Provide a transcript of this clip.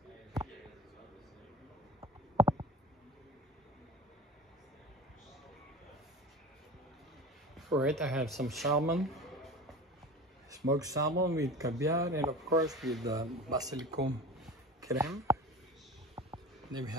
For it, I have some salmon, smoked salmon with caviar, and of course with the basilicum creme. Then we